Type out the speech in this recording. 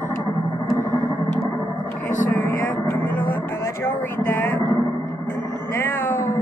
Okay, so yeah, I let y'all read that. And now